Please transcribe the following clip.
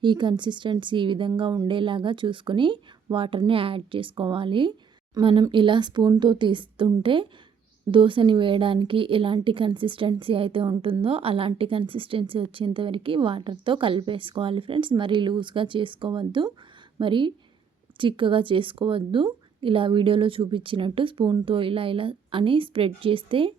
ఈ కన్సిస్టెన్సీ ఈ విధంగా ఉండేలాగా చూసుకుని వాటర్ని యాడ్ చేసుకోవాలి. మనం ఇలా స్పూన్తో తీస్తుంటే దోశని వేయడానికి ఎలాంటి కన్సిస్టెన్సీ అయితే ఉంటుందో అలాంటి కన్సిస్టెన్సీ వచ్చేంతవరకు వాటర్తో కలిపేసుకోవాలి ఫ్రెండ్స్. మరి లూజ్గా చేసుకోవద్దు, మరి చిక్కగా చేసుకోవద్దు. ఇలా వీడియోలో చూపించినట్టు స్పూన్తో ఇలా ఇలా అని స్ప్రెడ్ చేస్తే.